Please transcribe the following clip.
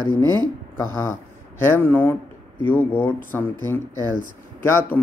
ने कहा। Have not you got something else? क्या तुम।